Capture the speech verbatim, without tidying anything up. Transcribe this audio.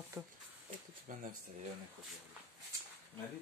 Та тут в мене все, я не ховаю. На.